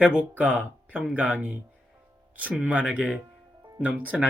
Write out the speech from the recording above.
회복과 평강이 충만하게 넘쳐나.